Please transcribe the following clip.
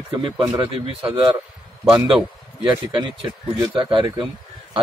कमी 15 ते 20 हजार बांधव या ठिकाणी छठ पूजेचा कार्यक्रम.